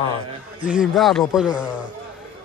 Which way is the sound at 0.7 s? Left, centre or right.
Centre.